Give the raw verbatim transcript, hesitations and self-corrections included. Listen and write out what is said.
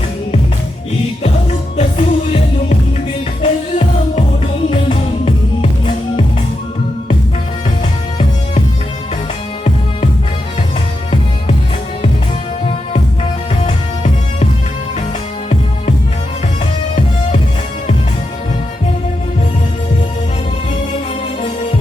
ഈ കറുത്ത സൂര്യനു മുമ്പിൽ എല്ലാം ഒടുങ്ങണം.